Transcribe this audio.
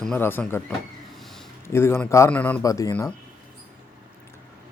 ரசம் கட்டும். இதுக்கான காரணம் என்னென்னு பார்த்தீங்கன்னா,